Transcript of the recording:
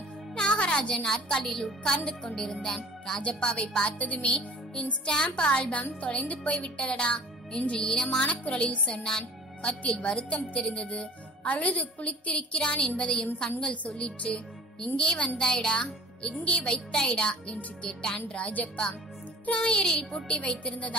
நாகராஜன் நாற்காலியில் உட்கார்ந்து கொண்டிருந்தான். ராஜப்பாவை பார்த்ததுமே, என் ஸ்டாம்ப் ஆல்பம் தொலைந்து போய்விட்டதடா என்று ஈனமான குரலில் சொன்னான். முகத்தில் வருத்தம் தெரிந்தது. அழுது குளித்திருக்கிறான் என்பதையும் கண்கள் சொல்லிற்று. எங்கே வந்தாய்டா, எங்கே வைத்தாய்டா என்று கேட்டான் ராஜப்பா. டிராயரில் பூட்டி வைத்திருந்ததாக.